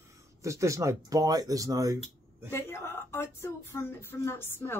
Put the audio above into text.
There's no bite, there's no... But I thought from that smell.